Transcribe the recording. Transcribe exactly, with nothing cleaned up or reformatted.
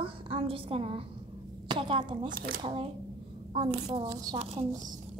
I'm just gonna check out the mystery color on this little Shopkins.